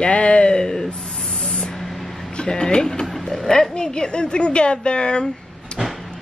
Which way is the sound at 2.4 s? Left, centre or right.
Left.